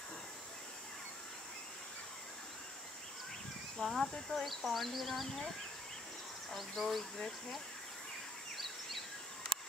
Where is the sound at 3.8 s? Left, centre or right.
Centre.